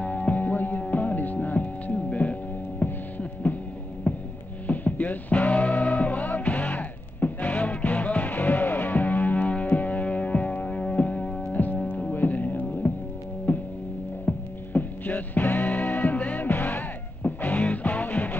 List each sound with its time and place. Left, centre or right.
0.0 s music: left
2.8 s hum: left
4.6 s music: left